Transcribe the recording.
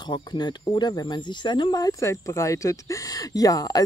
Trocknet oder wenn man sich seine Mahlzeit bereitet. Ja,